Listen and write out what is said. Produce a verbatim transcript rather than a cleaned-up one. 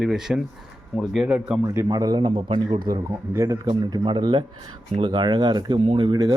Elevation உங்களுக்கு gated community மாடலில் நம்ம பண்ணி கொடுத்துருக்கோம். கேட்டட் கம்யூனிட்டி மாடலில் உங்களுக்கு அழகாக இருக்குது. மூணு வீடுகள்.